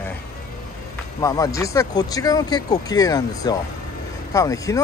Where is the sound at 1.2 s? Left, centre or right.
Centre.